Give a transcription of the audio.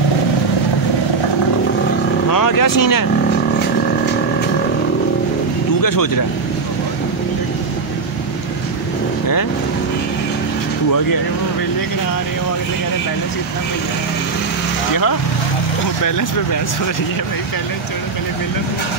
हाँ क्या सीन है? तू क्या सोच रहा है? हैं? हुआ क्या? वो बिल करा रहे हो, अगले कह रहे हैं बैलेंस कितना मिल रहा है। क्या? वो बैलेंस पे बहस हो रही है भाई, बैलेंस छोड़ो पहले बिल।